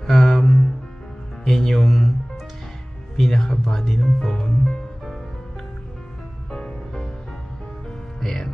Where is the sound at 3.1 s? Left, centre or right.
Centre.